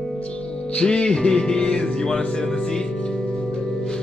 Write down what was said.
Cheese. Cheese! You want to sit in the seat?